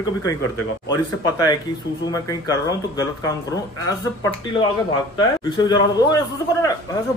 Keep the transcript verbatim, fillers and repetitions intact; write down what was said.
कभी कहीं कर देगा। और इसे पता है कि सूसू मैं कहीं कर रहा हूँ तो गलत काम कर रहा हूँ, ऐसे पट्टी लगा के भागता है। इसे जरा सा सुसु कर रहा है, ऐसे।